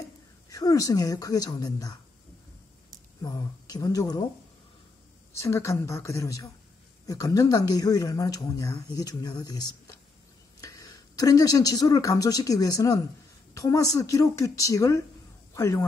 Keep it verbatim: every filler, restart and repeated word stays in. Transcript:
효율성에 크게 좌우된다. 뭐 기본적으로 생각한 바 그대로죠. 검증 단계의 효율이 얼마나 좋으냐, 이게 중요하다 되겠습니다. 트랜잭션 취소를 감소시키기 위해서는 토마스 기록 규칙을 활용한.